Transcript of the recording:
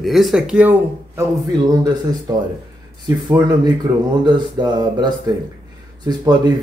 Esse aqui é o vilão dessa história. Esse forno micro-ondas da Brastemp. Vocês podem